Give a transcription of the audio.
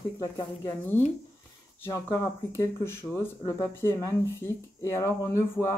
La Karigami. J'ai encore appris quelque chose. Le papier est magnifique. Et alors, on ne voit